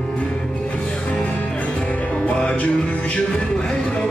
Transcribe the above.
Why'd you lose your little halo?